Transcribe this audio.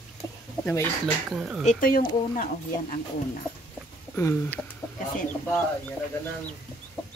Na may itlog ka. Oh. Ito yung una, oh, yan ang una. Kasi Ba, yan na ganang.